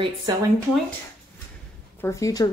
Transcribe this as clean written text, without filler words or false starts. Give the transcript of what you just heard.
Great selling point for future.